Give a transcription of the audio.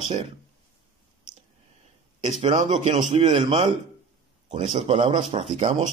Esperando que nos libre del mal, con estas palabras practicamos.